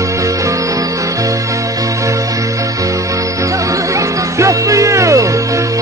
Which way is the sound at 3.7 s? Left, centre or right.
Right.